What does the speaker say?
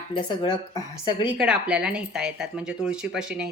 आपलं सगळं सगळीकडं आपल्याला नेता येतात, म्हणजे तुळशीपाशी.